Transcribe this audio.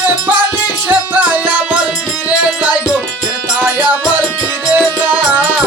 পানি সেটাই আবার ফিরে যায় গো, সেটাই আবার ফিরে যায়।